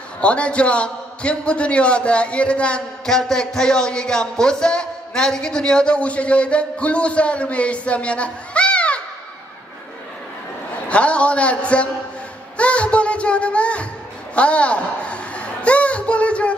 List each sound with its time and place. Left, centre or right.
0.2 s a man's voice: centre
10.9 s a man's voice: centre
14.3 s a sound: centre